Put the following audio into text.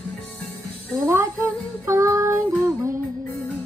But I couldn't find a way.